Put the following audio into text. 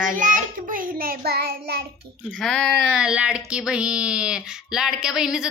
लाडकी बहीण आहे बा, लाडकी. हा, लाडकी बहीण. लाडक्या बहिणीचं.